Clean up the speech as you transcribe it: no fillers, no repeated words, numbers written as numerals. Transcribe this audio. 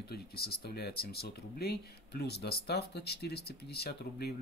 Методики составляет 700 рублей, плюс доставка 450 рублей.